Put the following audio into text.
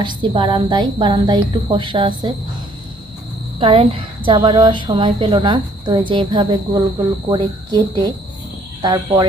আসছি বারান্দায়, বারান্দায় একটু ফর্সা আছে, কারেন্ট যাবারও আর সময় পেল না। তো এই যে এভাবে গোল গোল করে কেটে তারপরে।